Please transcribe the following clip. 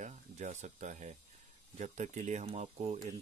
जा सकता है। जब तक के लिए हम आपको इन।